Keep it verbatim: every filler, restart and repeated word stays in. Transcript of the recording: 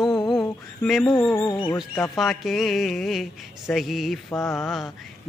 में मुस्तफ़ा के सहीफ़ा।